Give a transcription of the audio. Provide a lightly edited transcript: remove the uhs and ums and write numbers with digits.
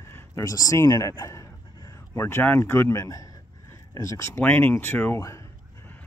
There's a scene in it where John Goodman is explaining to